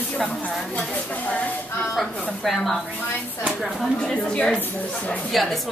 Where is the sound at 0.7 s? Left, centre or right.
Left.